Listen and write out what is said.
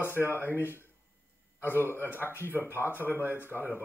Der eigentlich, also als aktiver Part, sag ich mal, jetzt gar nicht dabei.